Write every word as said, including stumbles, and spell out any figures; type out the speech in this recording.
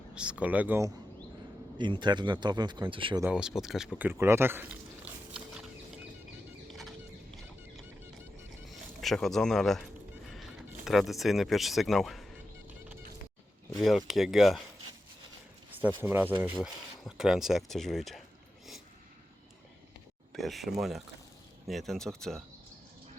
Z kolegą internetowym w końcu się udało spotkać po kilku latach. Przechodzony, ale tradycyjny pierwszy sygnał. Wielkie G. Następnym razem już nakręcę, jak coś wyjdzie. Pierwszy moniak. Nie ten, co chcę.